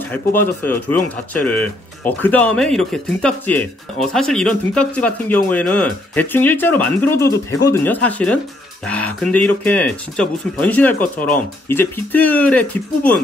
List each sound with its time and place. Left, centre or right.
0.1 s speech: centre